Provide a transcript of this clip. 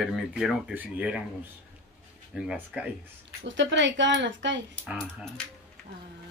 Permitieron que siguiéramos en las calles. ¿Usted predicaba en las calles? Ajá. Ah.